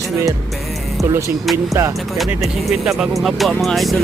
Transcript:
Square. Tulo 50. Kani tag 50 bagong habwa, mga idol.